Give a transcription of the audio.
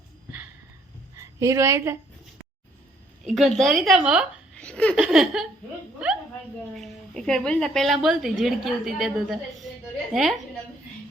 Hero આઈ તા ગધારી તા મો એક બોલતા પેલા બોલતી ઝીડકી હતી તે તો હે.